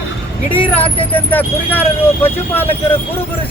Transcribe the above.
ಇಡೀ ರಾಜ್ಯಾದ್ಯಂತ ಕುರಿಗಾರರು, ಪಶುಪಾಲಕರು, ಕುರುಬರು.